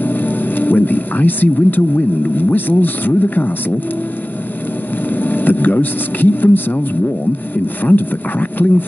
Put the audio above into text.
When the icy winter wind whistles through the castle, the ghosts keep themselves warm in front of the crackling